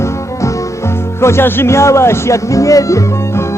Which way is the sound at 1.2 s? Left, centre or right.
Left.